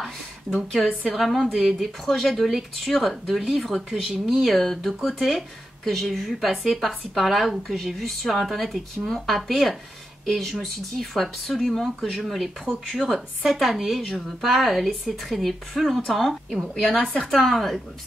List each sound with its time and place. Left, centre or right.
0.8 s speech: centre
16.9 s speech: centre
17.2 s speech: centre